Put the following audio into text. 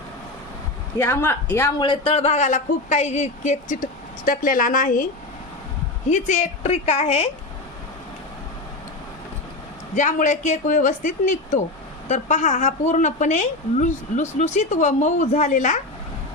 यामुळे तळभागाला खूप काही केक चिटकलेला नाही. हीच एक ट्रिक आहे ज्यामुळे केक व्यवस्थित निघतो. तर पहा, हा पूर्णपणे लुसलुशीत व मऊ झालेला.